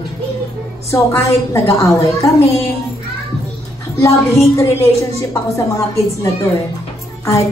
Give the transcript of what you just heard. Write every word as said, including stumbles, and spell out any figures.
So kahit nag-aaway kami, love-hate relationship ako sa mga kids na to eh. Kahit